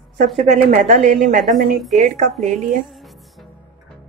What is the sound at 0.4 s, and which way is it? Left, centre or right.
A woman's voice, right.